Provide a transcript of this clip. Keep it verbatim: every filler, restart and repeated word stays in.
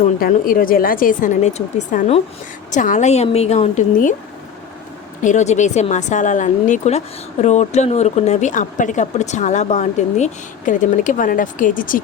ఉంటాను. ఈరోజు ఎలా చేశాననేది చూపిస్తాను. చాలా యమ్మీగా ఉంటుంది. ఈరోజు వేసే మసాలాలన్నీ కూడా రోట్లో నూరుకున్నవి, అప్పటికప్పుడు చాలా బాగుంటుంది. ఇక్కడైతే మనకి one and half KG.